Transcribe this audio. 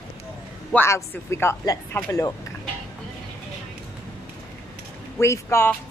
What else have we got? Let's have a look. We've got